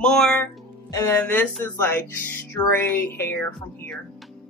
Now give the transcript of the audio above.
More. And then this is like straight hair from here.